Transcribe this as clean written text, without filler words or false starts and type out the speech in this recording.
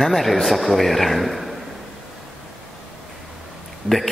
Nem erőszakolja ránk. De